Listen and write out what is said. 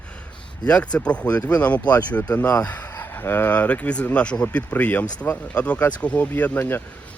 Як це проходить? Ви нам оплачуєте на реквізити нашого підприємства адвокатського об'єднання.